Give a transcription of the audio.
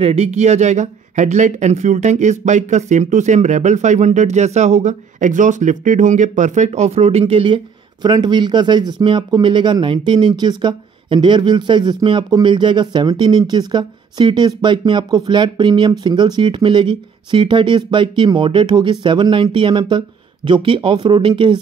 Ready किया जाएगा। Headlight and fuel tank इस बाइक का same to same rebel 500 जैसा होगा। एग्जॉस्ट लिफ्टेड होंगे perfect off roading के लिए। फ्रंट व्हील का साइज इसमें आपको मिलेगा 19 इंचेस का and rear wheel size इसमें आपको मिल जाएगा 17 इंचेस का। सीट इस बाइक में आपको flat premium single seat मिलेगी। सीट हाइट इस बाइक की मॉडरेट होगी 790 mm तक, जो कि ऑफ रोडिंग के।